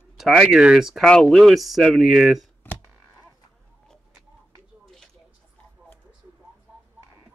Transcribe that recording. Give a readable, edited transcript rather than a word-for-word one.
Tigers, Kyle Lewis, 70th.